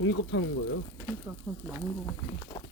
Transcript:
종이컵 타는 거예요. 그러니까 그건 좀 아닌 것 같아.